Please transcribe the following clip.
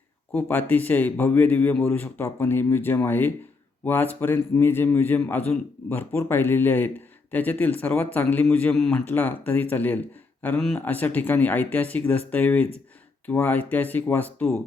खूप अतिशय भव्य दिव्य बोलू शकतो आपण हे म्युझियम आहे. व आजपर्यंत मी जे म्युझियम अजून भरपूर पाहिलेले आहेत, त्याच्यातील सर्वात चांगले म्युझियम म्हटला तरी चालेल. कारण अशा ठिकाणी ऐतिहासिक दस्तऐवज किंवा ऐतिहासिक वास्तू.